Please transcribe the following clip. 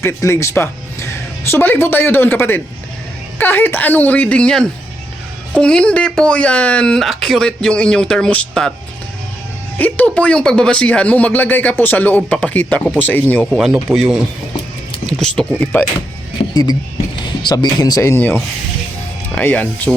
Split legs pa. So balik po tayo doon, kapatid. Kahit anong reading yan, kung hindi po yan accurate yung inyong thermostat, ito po yung pagbabasihan mo. Maglagay ka po sa loob. Papakita ko po sa inyo kung ano po yung gusto kong ibig sabihin sa inyo. Ayan. So,